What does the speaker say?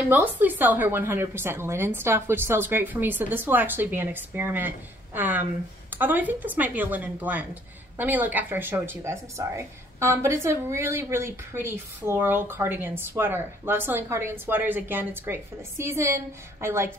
I mostly sell her 100% linen stuff, which sells great for me, so this will actually be an experiment. Although I think this might be a linen blend. Let me look after I show it to you guys, I'm sorry. But it's a really, really pretty floral cardigan sweater. Love selling cardigan sweaters. Again, it's great for the season. I liked